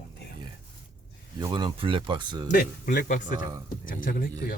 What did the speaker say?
예. 요거는 블랙박스. 네, 블랙박스 장착을 했고요.